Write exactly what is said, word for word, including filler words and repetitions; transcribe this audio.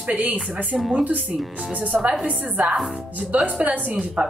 Experiência vai ser muito simples. Você só vai precisar de dois pedacinhos de papel.